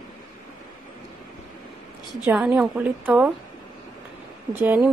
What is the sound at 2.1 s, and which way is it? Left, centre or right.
A woman's voice, centre.